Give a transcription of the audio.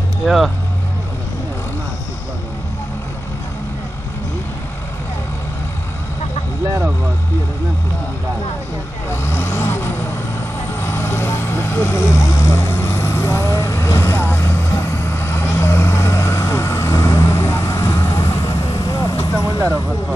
Ja. Ez leragadt, figyelj, ez nem fog tudni válni. Azt hittem, hogy leragadt.